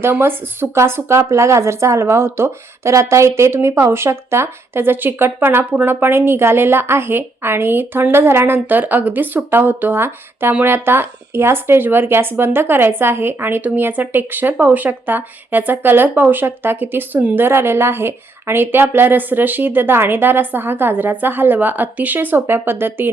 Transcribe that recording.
एकदमच सुका सुका आपला गाजरचा हलवा होतो. तर आता इथे तुम्ही पाहू शकता त्याचा चिकटपणा पूर्णपणे निघालेला आहे आणि थंड झाल्यानंतर अगदीच सुट्टा होतो हा. त्यामुळे आता या स्टेजवर गॅस बंद करायचा आहे आणि तुम्ही याचं टेक्स्चर पाहू शकता, याचा कलर पाहू शकता किती सुंदर आलेला आहे. आणि ते आपला रसरशीत दाणेदार असा हा गाजराचा हलवा अतिशय सोप्या पद्धतीने.